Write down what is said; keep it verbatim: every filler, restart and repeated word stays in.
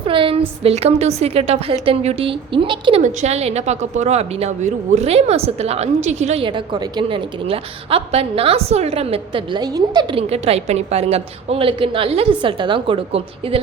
Friends, welcome to Secret of Health and Beauty. இன்றைக்கி நம்ம சேனலில் என்ன பார்க்க போகிறோம் அப்படின்னா, வெறும் ஒரே மாதத்தில் அஞ்சு கிலோ எடை குறைக்கணும்னு நினைக்கிறீங்களா? அப்போ நான் சொல்கிற மெத்தடில் இந்த ட்ரிங்கை ட்ரை பண்ணி பாருங்கள். உங்களுக்கு நல்ல ரிசல்ட்டை தான் கொடுக்கும். இதில்.